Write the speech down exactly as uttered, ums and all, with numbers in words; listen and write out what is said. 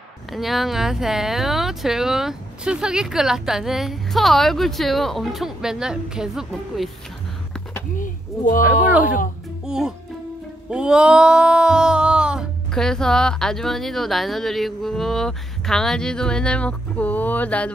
안녕하세요. 지금 추석이 끝났다네. 저 얼굴 지금 엄청 맨날 계속 먹고 있어. 오, 잘 발라줘. 오, 우와. 그래서 아주머니도 나눠드리고 강아지도 맨날 먹고 나도.